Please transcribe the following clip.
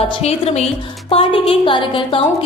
क्षेत्र में पार्टी के कार्यकर्ताओं की।